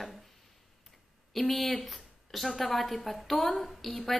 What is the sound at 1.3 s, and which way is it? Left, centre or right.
A woman's voice, centre.